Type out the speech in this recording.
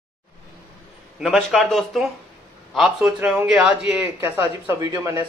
नमस्कार दोस्तों, आप सोच रहे होंगे आज ये कैसा अजीब सा वीडियो मैंने।